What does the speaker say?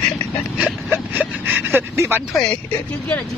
Đi bán thuê. Trước kia là.